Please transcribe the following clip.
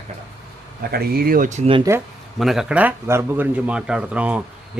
అక్కడ ఈడీ వచ్చిందంటే మనకు అక్కడ వెర్బ్ గురించి మాట్లాడుతున్నాం.